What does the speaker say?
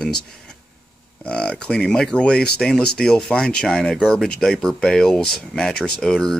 Cleaning microwave, stainless steel, fine china, garbage diaper pails, mattress odors.